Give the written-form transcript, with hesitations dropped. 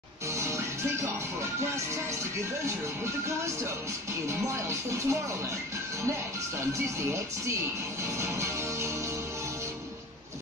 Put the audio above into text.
Take off for a blast-tastic adventure with the Callistos in Miles from Tomorrowland, next on Disney XD.